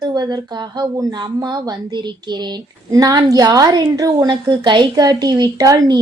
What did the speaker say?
உணர்த்துவதற்காக உன் அம்மா வந்திருக்கிறேன். நான் யார் என்று உனக்கு கை காட்டிவிட்டால் நீ